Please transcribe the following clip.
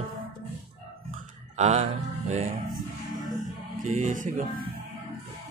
I kiss you.